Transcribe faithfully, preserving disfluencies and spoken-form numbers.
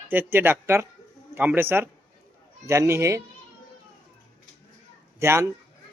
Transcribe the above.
तेच ते doctor Kamble sir, ज्यांनी हे ध्यान.